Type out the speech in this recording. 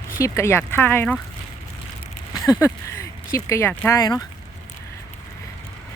คลิปก็อยากถ่ายเนาะ คลิปก็อยากถ่ายเนาะ